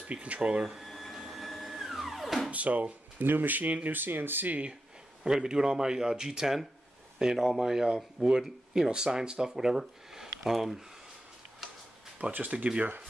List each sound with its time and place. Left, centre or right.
0.0 s speech: right
0.8 s a sound: centre
1.1 s music: centre
2.5 s speech: right
3.2 s speech: right
4.5 s speech: right
5.2 s speech: centre
12.4 s speech: right